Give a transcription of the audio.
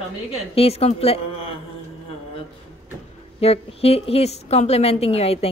Tell me again. He's complimenting you, I think.